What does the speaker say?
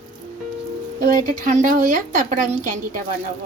এবার এটা ঠান্ডা হয়ে যাক, তারপরে আমি ক্যান্ডিটা বানাবো।